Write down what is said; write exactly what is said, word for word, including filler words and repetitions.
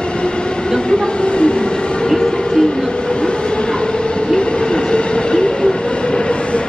ろくばん乗り場に停車中の電車は停車時きゅうふん発。